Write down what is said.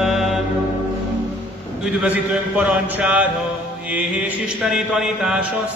Üdvözítőnk parancsára és isteni tanítása.